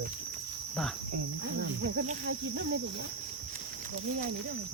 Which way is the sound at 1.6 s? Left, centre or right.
Right.